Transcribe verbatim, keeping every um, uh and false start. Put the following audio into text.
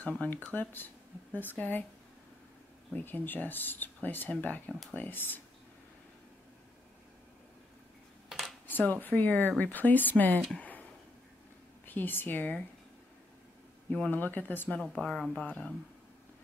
Come unclipped, like this guy. We can just place him back in place. So for your replacement piece here, you want to look at this metal bar on bottom.